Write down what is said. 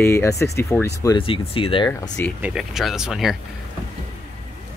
A 60-40 split, as you can see there. I'll see, maybe I can try this one here.